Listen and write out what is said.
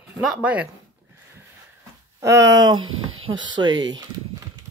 Not bad. Let's see.